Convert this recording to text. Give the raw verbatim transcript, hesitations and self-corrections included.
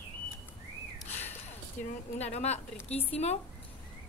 Tiene un, un aroma riquísimo.